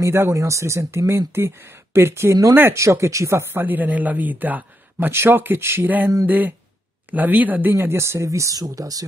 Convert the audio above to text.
Con i nostri sentimenti, perché non è ciò che ci fa fallire nella vita, ma ciò che ci rende la vita degna di essere vissuta.